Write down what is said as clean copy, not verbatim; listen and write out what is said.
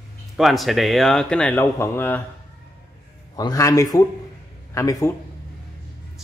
Các bạn sẽ để cái này lâu khoảng 20 phút, 20 phút.